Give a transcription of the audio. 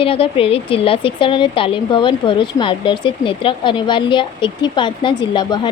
ગાંધીનગર પ્રેરિત જિલ્લા શિક્ષણ અને તાલીમ ભવન ભરૂચ માર્ગદર્શિત નેત્રંગ અને વાલિયા 1થી 5ના જિલ્લા બહાર.